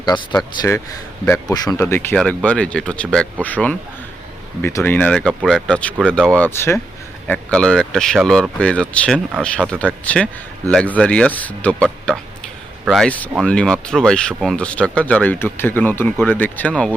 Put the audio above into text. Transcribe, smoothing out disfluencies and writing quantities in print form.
কাজ থাকছে। ব্যাক পোর্শনটা দেখি আরেকবার, এই যেটা হচ্ছে ব্যাক পোর্শন, ভিতরে ইনারের কাপড় অ্যাটাচ করে দেওয়া আছে। এক কালারের একটা সালোয়ার পেয়ে যাচ্ছেন, আর সাথে থাকছে luxurious dupatta. Price only মাত্র 2250 টাকা। যারা ইউটিউব থেকে নতুন করে দেখছেন, অবশ্যই।